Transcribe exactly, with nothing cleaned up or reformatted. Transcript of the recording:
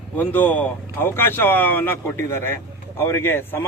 ಒಂದು ಅವಕಾಶವನ್ನು ಕೊಟ್ಟಿದ್ದಾರೆ. ಅವರಿಗೆ ಸಮ.